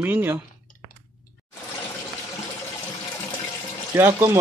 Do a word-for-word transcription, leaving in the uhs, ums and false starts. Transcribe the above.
Aluminio. Ya como.